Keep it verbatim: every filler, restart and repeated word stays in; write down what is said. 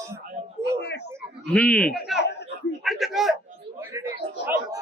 হুম।